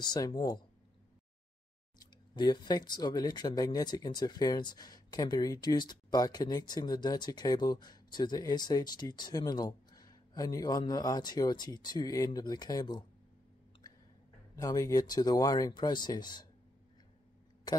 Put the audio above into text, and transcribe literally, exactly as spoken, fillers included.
Same wall. The effects of electromagnetic interference can be reduced by connecting the data cable to the S H D terminal only on the I T R T two end of the cable. Now we get to the wiring process. Cut